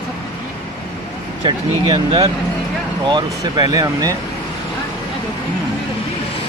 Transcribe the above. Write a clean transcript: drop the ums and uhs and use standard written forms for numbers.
चटनी के अंदर, और उससे पहले हमने।